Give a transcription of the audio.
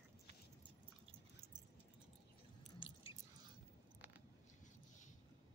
(no speech)